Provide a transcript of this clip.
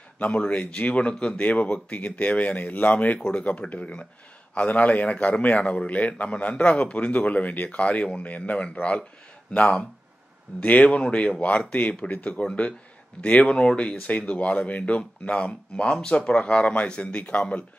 நம்மளுடைய ஜீவனுக்கும் தேவ பக்திக்கும் தேவையான எல்லாமே கொடுக்கப்பட்டிருக்குன்னு. அதனால எனக்கு அருமையானவர்களே, நம்ம நன்றாக புரிந்து கொள்ள வேண்டிய காரியம் ஒன்று என்னவென்றால், நாம் தேவனுடைய வார்த்தையை பிடித்து கொண்டு தேவனோடு இசைந்து வாழ வேண்டும். நாம் மாம்ச பிரகாரமாய் சிந்திக்காமல்.